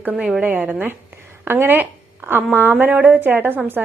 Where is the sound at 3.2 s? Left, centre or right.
Right.